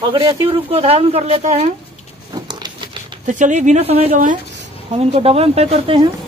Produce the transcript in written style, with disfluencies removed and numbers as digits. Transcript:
Aggressive रूप को धारण कर लेता है। तो चलिए बिना समय गंवाए हम इनको डब्बा में पैक करते हैं।